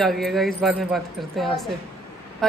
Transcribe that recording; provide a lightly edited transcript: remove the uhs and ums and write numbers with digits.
आ गया इस बाद में बात करते हैं आपसे।